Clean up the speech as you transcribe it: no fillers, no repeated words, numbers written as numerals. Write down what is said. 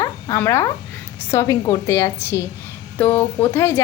আমরা শপিং করতে যাচ্ছি। তো কোথায়?